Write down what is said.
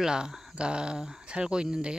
살고 있는데요.